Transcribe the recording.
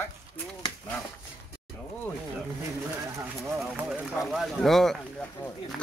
Nào. No.